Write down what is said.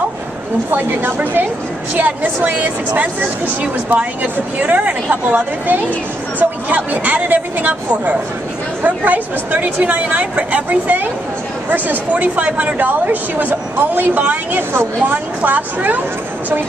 You can plug your numbers in. She had miscellaneous expenses because she was buying a computer and a couple other things. So we added everything up for her. Her price was $32.99 for everything versus $4,500. She was only buying it for one classroom. So we